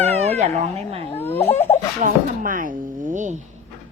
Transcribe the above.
อย่าร้องได้ไหม ร้องทำไม